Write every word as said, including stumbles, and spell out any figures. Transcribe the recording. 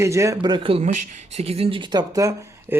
Bırakılmış. sekizinci kitapta.